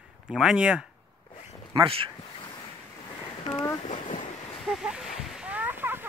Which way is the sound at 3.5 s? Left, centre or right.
Left.